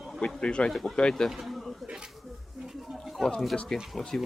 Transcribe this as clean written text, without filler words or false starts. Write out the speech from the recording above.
Хоч приїжджайте, купляйте. Класні диски. Оці.